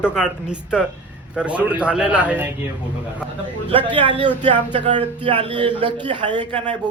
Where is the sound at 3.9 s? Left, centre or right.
Centre.